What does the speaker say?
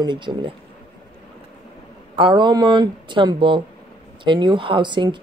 الجملة. A Roman temple, a new housing.